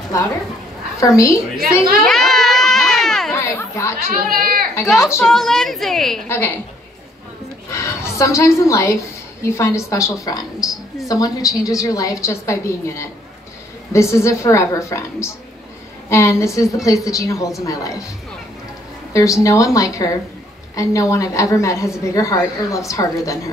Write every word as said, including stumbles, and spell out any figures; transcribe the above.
Louder? For me? Sing louder? Yes! All right, got you. I got you. Go full Lindsay! Okay. Sometimes in life, you find a special friend, someone who changes your life just by being in it. This is a forever friend. And this is the place that Gina holds in my life. There's no one like her, and no one I've ever met has a bigger heart or loves harder than her.